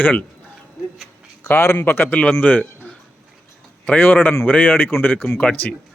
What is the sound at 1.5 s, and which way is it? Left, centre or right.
Speech, left.